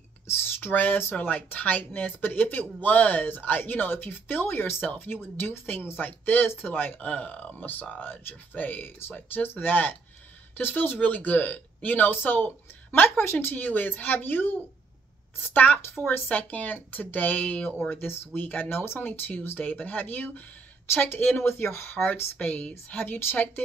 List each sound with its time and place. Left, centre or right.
0.6 s speech: left
7.1 s speech: left
8.1 s speech: left
17.8 s speech: left
20.9 s speech: left
22.9 s speech: left